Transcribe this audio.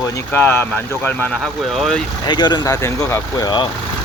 보니까 만족할 만하고요. 해결은 다 된 것 같고요.